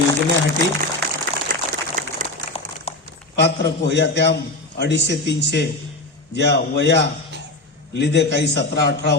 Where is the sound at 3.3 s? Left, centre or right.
Left.